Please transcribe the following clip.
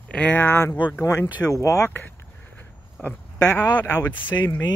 And we're going to walk about, I would say,